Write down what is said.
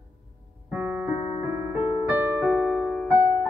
(no speech)